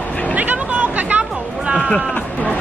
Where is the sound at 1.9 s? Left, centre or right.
Left.